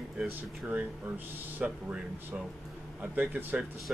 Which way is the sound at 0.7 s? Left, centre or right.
Right.